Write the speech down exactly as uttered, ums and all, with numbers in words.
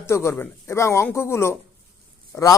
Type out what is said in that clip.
করবেন এবং অঙ্কগুলো।